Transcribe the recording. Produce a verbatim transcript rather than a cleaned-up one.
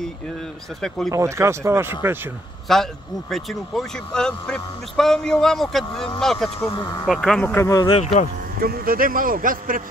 E, sa sve kolibu. A od kad spavaš u pećinu? Sa, u pećinu poviše, a, pre, spavam i ovamo kad Malkačkom. Pa kamo kad mu dadeš gas? Kad mu dadem malo gas, pre,